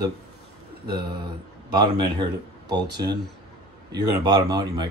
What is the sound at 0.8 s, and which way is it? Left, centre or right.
Speech, centre.